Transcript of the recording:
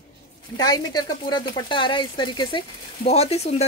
2.5 metre का पूरा दुपट्टा आ रहा है इस तरीके से, बहुत ही सुंदर।